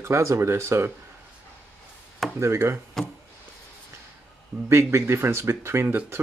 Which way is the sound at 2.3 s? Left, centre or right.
Right.